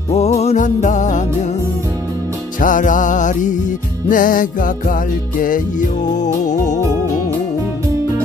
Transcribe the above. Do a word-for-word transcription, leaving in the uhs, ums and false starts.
원한다면 차라리 내가 갈게요.